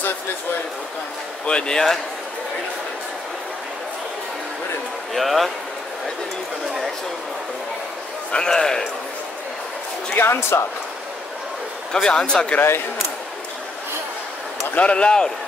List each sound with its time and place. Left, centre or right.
1.4 s speech: centre
5.1 s speech: centre
8.3 s speech: centre
10.1 s speech: left
11.9 s speech: centre
14.8 s speech: left